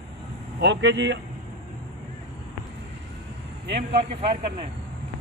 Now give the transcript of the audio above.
Okay जी, M करके fire करना है।